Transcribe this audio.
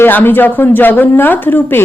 আমি যখন জগন্নাথ রূপে।